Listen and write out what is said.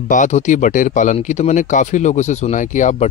बात होती है बटेर पालन की, तो मैंने काफ़ी लोगों से सुना है कि आप।